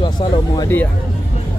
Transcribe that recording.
Sala umewadia.